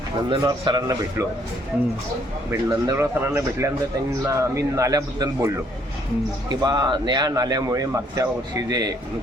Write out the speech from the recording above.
नंदनवार सरांना भेटलो. नंदनवार सरांना भेटल्यानंतर त्यांना आम्ही नाल्याबद्दल बोललो की बा, या नाल्यामुळे मागच्या वर्षी जे